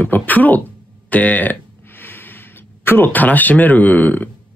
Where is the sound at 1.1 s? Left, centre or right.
Left.